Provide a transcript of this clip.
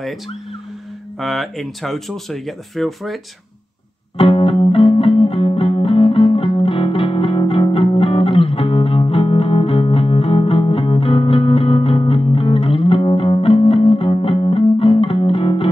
It in total, so you get the feel for it.